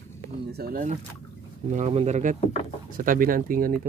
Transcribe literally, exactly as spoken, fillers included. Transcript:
Hmm, sa wala no. Mga kamandargat, sa tabi na antingan nito.